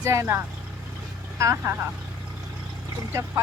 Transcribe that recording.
आहे ना, हा हा हा, तुमच्या.